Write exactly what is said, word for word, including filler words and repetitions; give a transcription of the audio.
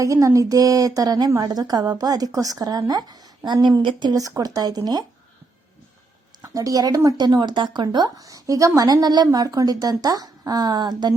ನಾನು ಇದೇ ಥರನೇ ಮಾಡೋದು ಕಬಾಬು, ಅದಕ್ಕೋಸ್ಕರನೇ ನಾನು ನಿಮಗೆ ತಿಳಿಸ್ಕೊಡ್ತಾ ಇದ್ದೀನಿ. ನೋಡಿ, ಎರಡು ಮೊಟ್ಟೆನೂ ಒಡೆದಾಕೊಂಡು ಈಗ ಮನೆಯಲ್ಲೇ ಮಾಡ್ಕೊಂಡಿದ್ದಂಥ ಧನಿಯಾ.